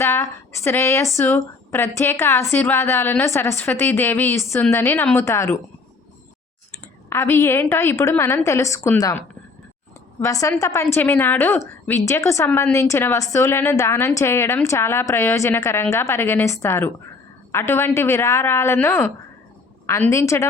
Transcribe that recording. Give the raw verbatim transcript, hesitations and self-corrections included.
శ్రేయస్సు, ప్రత్యేక ఆశీర్వాదాలను సరస్వతీదేవి ఇస్తుందని నమ్ముతారు. అవి ఏంటో ఇప్పుడు మనం తెలుసుకుందాం. వసంత పంచమి నాడు విద్యకు సంబంధించిన వస్తువులను దానం చేయడం చాలా ప్రయోజనకరంగా పరిగణిస్తారు. అటువంటి విరాళాలను అందించడం.